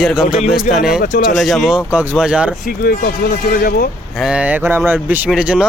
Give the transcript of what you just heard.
গন্তব্যস্থানে চলে যাব কক্সবাজার। শীঘ্রই কক্সবাজার চলে যাব। হ্যাঁ, এখন আমরা 20 মিনিটের জন্য।